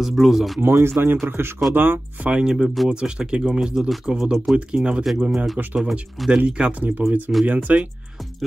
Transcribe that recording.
Z bluzą. Moim zdaniem trochę szkoda, fajnie by było coś takiego mieć dodatkowo do płytki, nawet jakby miała kosztować delikatnie powiedzmy więcej,